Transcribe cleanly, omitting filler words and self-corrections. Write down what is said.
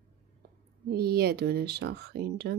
یه دونه شاخ اینجا.